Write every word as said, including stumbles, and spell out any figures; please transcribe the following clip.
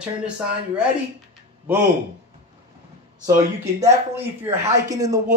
Turn this on. You ready? Boom. So you can definitely, if you're hiking in the woods,